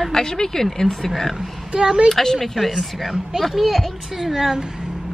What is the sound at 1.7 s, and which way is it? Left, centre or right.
Speech, right.